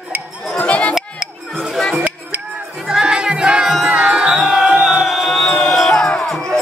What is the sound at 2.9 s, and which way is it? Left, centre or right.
Music, centre.